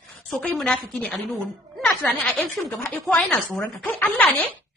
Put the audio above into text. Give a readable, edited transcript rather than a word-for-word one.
So kai munafiki ne, Ali Nuhu. Ina tunanin a 'yan fim gaba ɗaya kowa yana tsoron ka. Kai Allah ne?